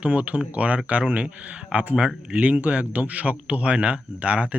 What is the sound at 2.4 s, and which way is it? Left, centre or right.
Speech, right.